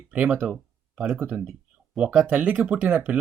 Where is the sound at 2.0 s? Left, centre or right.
Centre.